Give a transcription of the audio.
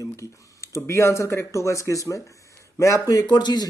की। तो B answer correct होगा इस केस में। मैं आपको एक और चीज।